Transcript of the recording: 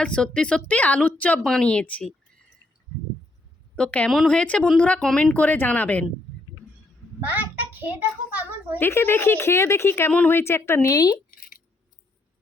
সত্যি সত্যি আলুর চপ বানিয়েছি। তো কেমন হয়েছে বন্ধুরা কমেন্ট করে জানাবেন। মা, একটা খেয়ে দেখো কেমন হয়েছে। দেখি দেখি, খেয়ে দেখি কেমন হয়েছে, একটা নেই।